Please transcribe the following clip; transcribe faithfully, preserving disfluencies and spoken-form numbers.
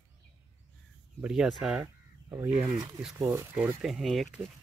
बढ़िया सा। वही हम इसको तोड़ते हैं एक।